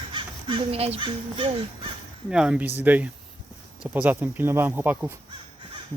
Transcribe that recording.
Bo miałeś busy day. Miałem busy day. Co poza tym pilnowałem chłopaków.